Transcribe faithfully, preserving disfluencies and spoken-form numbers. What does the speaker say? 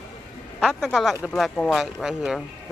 I think I like the black and white right here.